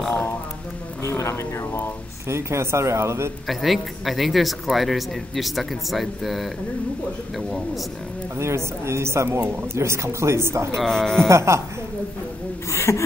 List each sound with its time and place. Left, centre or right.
1.0 s a sound: left
2.2 s speech: right
3.4 s speech: centre
8.4 s speech: right
10.8 s speech: centre
11.2 s speech: right
12.7 s speech: left